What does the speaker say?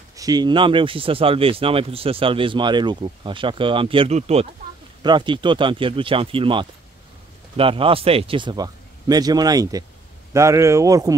Și n-am reușit să salvez, n-am mai putut să salvez mare lucru, așa că am pierdut tot. Practic tot am pierdut ce am filmat. Dar asta e, ce să fac? Mergem înainte. Dar oricum.